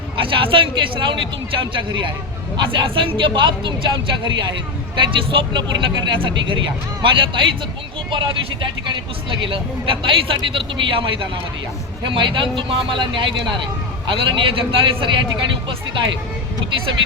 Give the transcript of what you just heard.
अशा असंख्य श्रावणी तुमच्या आमच्या घरी आहेत, असे असंख्य बाप तुमच्या आमच्या घरी आहेत. त्यांची स्वप्न पूर्ण करण्यासाठी घरी या. माझ्या ताईचं कुंकू परवा दिवशी त्या ठिकाणी पुसलं गेलं, त्या ताईसाठी तर तुम्ही या मैदानामध्ये या. हे मैदान तुम्हा आम्हाला न्याय देणार आहे. आदरणीय जगदाळे सर या ठिकाणी उपस्थित आहेत. कृती समिती.